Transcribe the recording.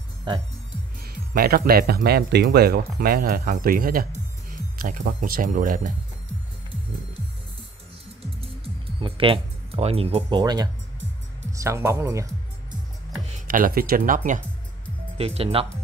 Đây, mé rất đẹp nha, mé em tuyển về các bác, mé là hàng tuyển hết nha. Đây các bác cùng xem đồ đẹp này. Mặt keng, các bác nhìn vốp gỗ đây nha, sáng bóng luôn nha. Đây là phía trên nóc nha, phía trên nóc.